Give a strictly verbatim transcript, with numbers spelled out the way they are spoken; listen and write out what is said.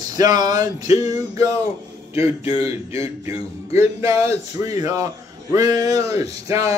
It's time to go. Do, do, do, do. Good night, sweetheart. Well, it's time.